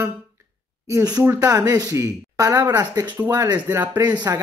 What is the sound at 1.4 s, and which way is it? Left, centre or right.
Speech, right.